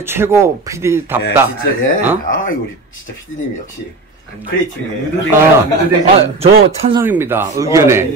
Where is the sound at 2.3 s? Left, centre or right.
Left.